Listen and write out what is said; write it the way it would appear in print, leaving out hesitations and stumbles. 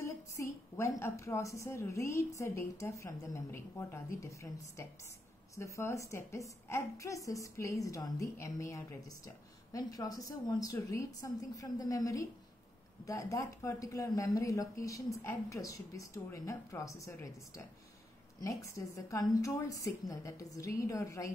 Let's see when a processor reads the data from the memory, what are the different steps? So the first step is address is placed on the MAR register. When processor wants to read something from the memory, that particular memory location's address should be stored in a processor register. Next is the control signal, that is read or write.